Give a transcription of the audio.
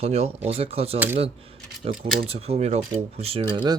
전혀 어색하지 않는 그런 제품이라고 보시면.